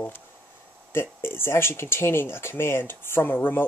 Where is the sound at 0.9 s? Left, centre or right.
Left.